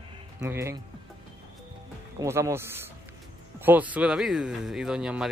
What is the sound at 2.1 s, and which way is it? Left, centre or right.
Speech, centre.